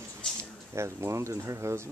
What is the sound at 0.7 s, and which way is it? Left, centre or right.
Speech, right.